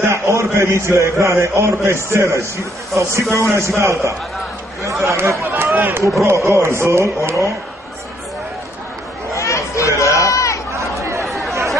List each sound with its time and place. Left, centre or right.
0.1 s a man's voice: right
5.8 s speech: right
6.2 s speech: right
9.3 s chatter: left
11.0 s chatter: right
11.2 s chatter: centre